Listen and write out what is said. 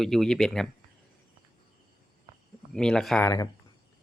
U21ครับ มีราคานะครับ